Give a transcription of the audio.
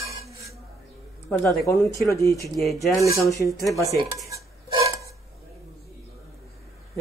Guardate, con un chilo di ciliegie mi sono usciti 3 vasetti.